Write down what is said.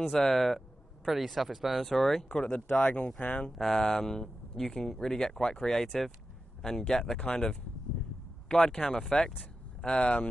Are pretty self-explanatory. Call it the diagonal pan. You can really get quite creative and get the kind of Glidecam effect.